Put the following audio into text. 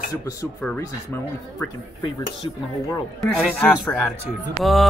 Zuppa soup for a reason. It's my only freaking favorite soup in the whole world. I didn't ask for attitude.